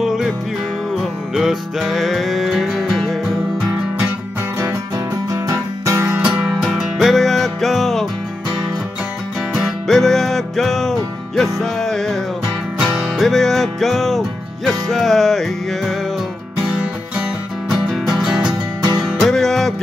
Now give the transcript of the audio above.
If you understand. Baby, I'm gone. Baby, I'm gone. Yes, I am. Baby, I'm gone. Yes, I am. Baby, I'm